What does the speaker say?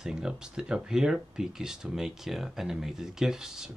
Thing up here, Peek is to make animated GIFs.